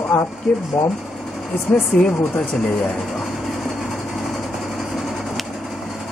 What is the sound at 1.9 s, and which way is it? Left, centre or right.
Speech, left.